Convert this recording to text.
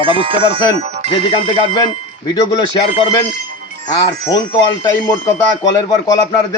কথা বুঝতে পারছেন? যে যেখান থেকে আসবেন ভিডিওগুলো শেয়ার করবেন। আর ফোন তো অল টাইম, মোট কথা কলের পর কল আপনারা।